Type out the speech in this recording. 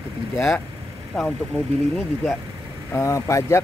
Tidak. Nah, untuk mobil ini juga pajak.